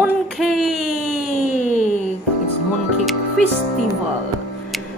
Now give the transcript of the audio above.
Mooncake. It's Mooncake Festival.